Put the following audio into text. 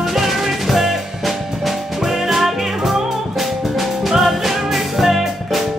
Little respect when I get home. A little respect.